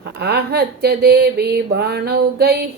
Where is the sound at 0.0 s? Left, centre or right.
Right.